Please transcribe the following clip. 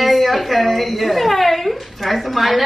Okay, yeah. Okay. Tyson Myers.